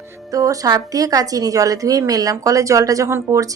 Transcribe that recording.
তো সার্ফ দিয়ে কাচিনি, জলে ধুয়ে মেললাম। কলের জলটা যখন পড়ছে।